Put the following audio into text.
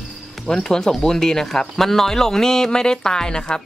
อ้วนท้วนสมบูรณ์ดีนะครับ มันน้อยลงนี่ไม่ได้ตายนะครับ